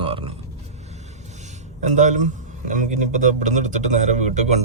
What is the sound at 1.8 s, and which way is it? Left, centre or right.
Speech, right.